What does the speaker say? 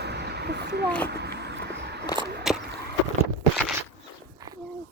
Silah.